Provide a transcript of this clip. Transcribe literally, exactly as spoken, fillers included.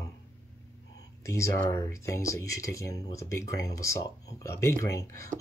These are things that you should take in with a big grain of salt, a big grain.